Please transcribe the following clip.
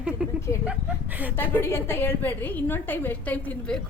ತಿನ್ಬೇಕು ಹೇಳಿ. ಊಟ ಬಿಡಿ ಅಂತ ಹೇಳ್ಬೇಡ್ರಿ. ಇನ್ನೊಂದು ಟೈಮ್ ಎಷ್ಟು ಟೈಮ್ ತಿನ್ಬೇಕು?